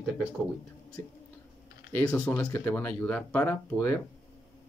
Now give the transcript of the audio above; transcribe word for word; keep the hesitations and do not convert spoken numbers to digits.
Tepezcohuite, ¿sí? Esas son las que te van a ayudar para poder.